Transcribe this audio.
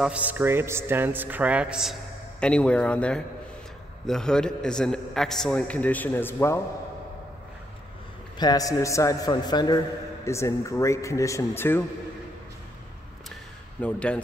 Scrapes, dents, cracks anywhere on there. The hood is in excellent condition as well. Passenger side front fender is in great condition too. No dents.